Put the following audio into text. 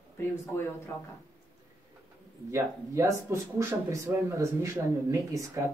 Pri vzgoji otroka? Ja, jaz poskušam pri svojem razmišljanju ne iskati.